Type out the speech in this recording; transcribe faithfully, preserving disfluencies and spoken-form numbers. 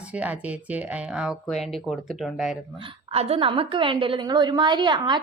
ആ ചേച്ചി അവൾക്ക് വേണ്ടി കൊടുത്തിട്ടുണ്ടായിരുന്നു. അത് നമുക്ക് വേണ്ടിയല്ല, നിങ്ങൾ ഒരുമാതിരി ആ.